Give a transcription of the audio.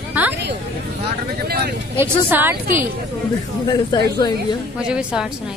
हाँ 160 की। मैंने 60 सुनाई दिया। मुझे भी 60 सुनाई।